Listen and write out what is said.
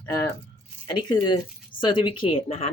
อันนี้คือ Certificate นะคะ